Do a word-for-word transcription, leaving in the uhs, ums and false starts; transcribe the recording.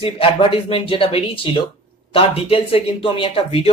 Advertisement যেটা বেরিয়েছিল তার ডিটেলসে কিন্তু আমি একটা ভিডিও।